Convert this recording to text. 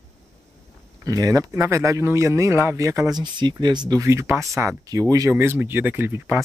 Na verdade, eu não ia nem lá ver aquelas encíclias do vídeo passado, que hoje é o mesmo dia daquele vídeo passado.